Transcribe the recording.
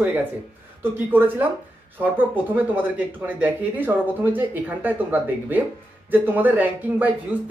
হয়ে গেছে। তো কি করেছিলাম, সর্বপ্রথমে তোমাদেরকে একটুখানি দেখিয়ে দিই। সর্বপ্রথমে যে এখানটায় তোমরা দেখবে যে তোমাদের ranking by views.